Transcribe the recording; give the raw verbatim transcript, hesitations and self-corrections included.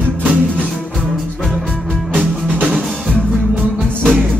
Hesitation comes back. Everyone I say.